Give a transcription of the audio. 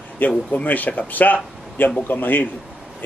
ya kukomesha kabisa jambo kama hili.